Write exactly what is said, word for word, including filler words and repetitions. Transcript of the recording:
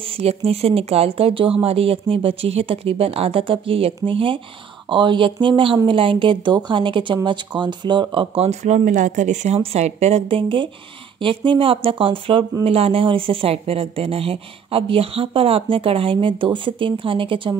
यखनी से निकाल कर जो हमारी यखनी बची है, तकरीबन आधा कप ये यखनी है, और यखनी में हम मिलाएंगे दो खाने के चम्मच कॉर्नफ्लोर और कॉर्नफ्लोर मिलाकर इसे हम साइड पे रख देंगे। यखनी में आपने कॉर्नफ्लोर मिलाना है और इसे साइड पे रख देना है। अब यहाँ पर आपने कढ़ाई में दो से तीन खाने के चम्मच।